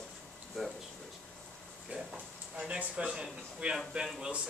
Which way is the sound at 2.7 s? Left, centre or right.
Centre.